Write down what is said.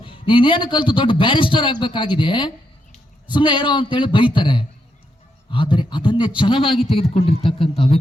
ನೀನೇನು ಕಲ್ತು ದೊಡ್ಡ ಬ್ಯಾರಿಸ್ಟರ್ ಆಗ್ಬೇಕಾಗಿದೆ, ಸುಮ್ಮನೆ ಏನೋ ಅಂತೇಳಿ ಬೈತಾರೆ. ಆದರೆ ಅದನ್ನೇ ಛಲವಾಗಿ ತೆಗೆದುಕೊಂಡಿರ್ತಕ್ಕಂಥ ವ್ಯಕ್ತಿ.